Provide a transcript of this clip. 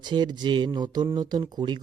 গাছের যে নতুন নতুন কুড়ি।